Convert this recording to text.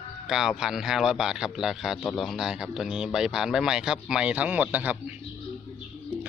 9,500 บาทครับ ราคาต่อรองได้ครับ ตัวนี้ใบผ่านใบใหม่ครับ ใหม่ทั้งหมดนะครับ